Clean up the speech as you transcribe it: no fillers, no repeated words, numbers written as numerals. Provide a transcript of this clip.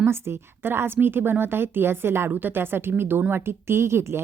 नमस्ते, तर आज मी इथे बनवत आहे तिळाचे लाडू. तर त्यासाठी मी 2 वाटी तीळ घेतले.